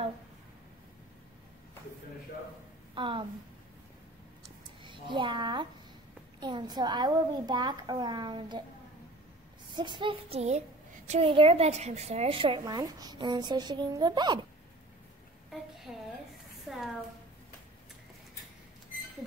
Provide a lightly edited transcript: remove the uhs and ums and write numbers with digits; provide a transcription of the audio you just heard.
To finish up? Yeah, and so I will be back around 6:50 to read her a bedtime story, a short one, and so she can go to bed. Okay, so the